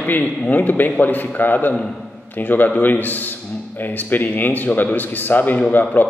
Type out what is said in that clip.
Equipe muito bem qualificada, tem jogadores experientes, jogadores que sabem jogar.